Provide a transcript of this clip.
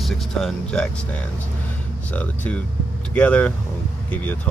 6-ton jack stands. So the two together will give you a total.